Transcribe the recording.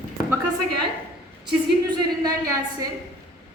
Makasa gel. Çizginin üzerinden gelsin.